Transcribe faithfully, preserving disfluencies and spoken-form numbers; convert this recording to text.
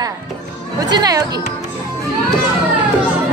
우진아 여기.